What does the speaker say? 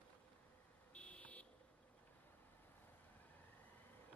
(no speech)